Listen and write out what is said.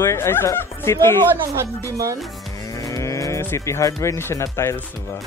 Ay sa city. Laruan ang handyman. City Hardware ni siya na tiles ba?